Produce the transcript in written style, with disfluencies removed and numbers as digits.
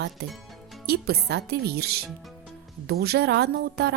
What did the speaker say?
І писати вірші. Дуже рано у Тараса.